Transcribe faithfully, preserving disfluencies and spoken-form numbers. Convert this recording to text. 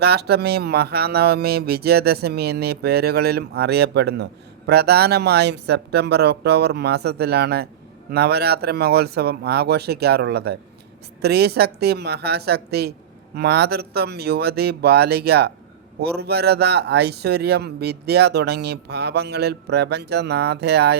ദുർഗാഷ്ടമി, മഹാനവമി, വിജയദശമി എന്നീ പേരുകളിലും അറിയപ്പെടുന്നു. പ്രധാനമായും സെപ്റ്റംബർ ഒക്ടോബർ മാസത്തിലാണ് നവരാത്രി മഹോത്സവം ആഘോഷിക്കാറുള്ളത്. സ്ത്രീശക്തി, മഹാശക്തി, മാതൃത്വം, യുവതി, ബാലിക, ഉർവരത, ഐശ്വര്യം, വിദ്യ തുടങ്ങി ഭാവങ്ങളിൽ പ്രപഞ്ചനാഥയായ.